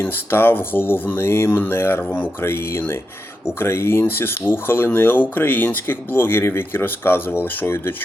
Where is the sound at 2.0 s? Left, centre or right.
Centre.